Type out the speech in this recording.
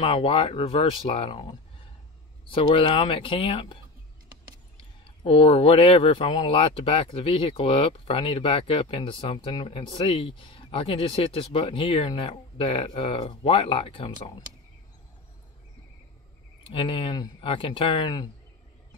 My white reverse light on. So whether I'm at camp or whatever, if I want to light the back of the vehicle up, if I need to back up into something and see, I can just hit this button here and that white light comes on. And then I can turn